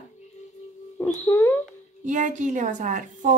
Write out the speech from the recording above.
Y allí le vas a dar.